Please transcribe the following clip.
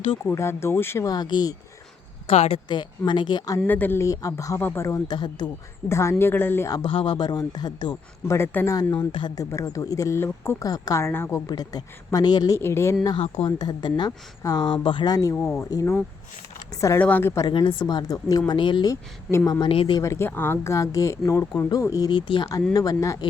ಕೂಡ ದೋಷವಾಗಿ ಕಾಡುತ್ತೆ. ಮನೆಗೆ ಅನ್ನದಲ್ಲಿ ಅಭಾವ ಬರುವಂತಹದ್ದು, ಧಾನ್ಯಗಳಲ್ಲಿ ಅಭಾವ ಬರುವಂತಹದ್ದು, ಬಡತನ ಅನ್ನುವಂತಹದ್ದು ಬರೋದು, ಇದೆಲ್ಲವಕ್ಕೂ ಕಾರಣ ಆಗೋಗ್ಬಿಡುತ್ತೆ. ಮನೆಯಲ್ಲಿ ಎಡೆಯನ್ನು ಹಾಕುವಂತಹದ್ದನ್ನು ಬಹಳ ನೀವು ಏನು ಸರಳವಾಗಿ ಪರಿಗಣಿಸಬಾರ್ದು. ನೀವು ಮನೆಯಲ್ಲಿ ನಿಮ್ಮ ಮನೆ ದೇವರಿಗೆ ಆಗಾಗ್ಗೆ ನೋಡಿಕೊಂಡು ಈ ರೀತಿಯ ಅನ್ನವನ್ನು.